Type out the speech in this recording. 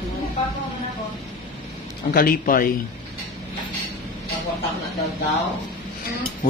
Ang kalipay. Pagwatak na daw daw.